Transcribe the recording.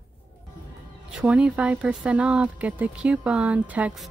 25% off, get the coupon, text